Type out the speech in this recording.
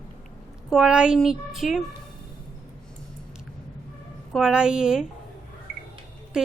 কড়াই নিচ্ছি, কড়াইয়ে।